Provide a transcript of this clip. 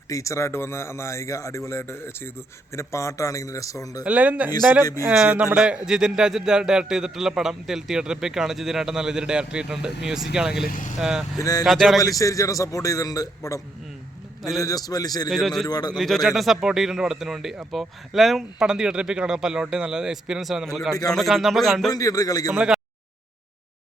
ടീച്ചറായിട്ട് വന്ന ആ നായിക അടിപൊളിയായിട്ട് ചെയ്തു. പിന്നെ പാട്ടാണെങ്കിലും രസമുണ്ട്. എല്ലാവരും എന്തായാലും നമ്മുടെ ജിതിൻ രാജ് ഡയറക്ട് ചെയ്തിട്ടുള്ള പടം തിയേറ്ററിൽ പോയി കാണാൻ. ജിതിനായിട്ട് നല്ല രീതിയിൽ ഡയറക്ട് ചെയ്തിട്ടുണ്ട്. മ്യൂസിക് ആണെങ്കിൽ പിന്നെ ലിജോ പല്ലിശ്ശേരി ചേട്ടൻ സപ്പോർട്ട് ചെയ്തിട്ടുണ്ട് പടം. ലിജോ ജോസ് പെല്ലിശ്ശേരി ചേട്ടൻ ഒരുപാട് ലിജോ ചേട്ടൻ സപ്പോർട്ട് ചെയ്തിട്ടുണ്ട് പടത്തിന് വേണ്ടി. അപ്പോൾ എല്ലാവരും പടം തിയേറ്ററിൽ പോയി കാണുക. പല്ലോട്ടെ നല്ല എക്സ്പീരിയൻസ് ആണ്. നമ്മൾ കണ്ടു. തിയേറ്ററിൽ കളിക്കുന്നു. നമ്മൾ.